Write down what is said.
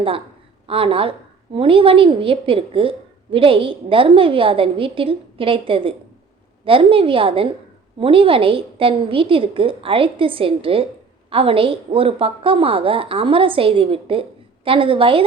ஆனால் முனிவனின் வியப்பிற்கு விடை தர்மவியாதன் வீட்டில் கிடைத்தது. தர்மவியாதன் முனிவனை தன் வீட்டிற்கு அழைத்து சென்று அவனை ஒரு பக்கமாக அமர செய்துவிட்டு தனது வயதான.